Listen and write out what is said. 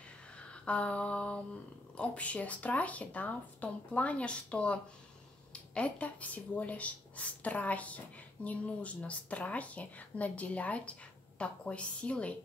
Общие страхи, да, в том плане, что это всего лишь страхи. Не нужно страхи наделять такой силой.